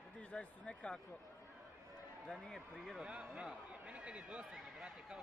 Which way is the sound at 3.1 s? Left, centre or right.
Centre.